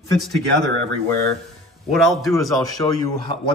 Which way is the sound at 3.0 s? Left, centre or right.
Centre.